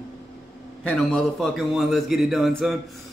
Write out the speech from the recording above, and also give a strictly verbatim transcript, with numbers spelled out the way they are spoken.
And a motherfucking one. Let's get it done, son.